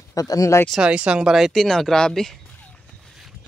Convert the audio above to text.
At unlike sa isang variety na grabe.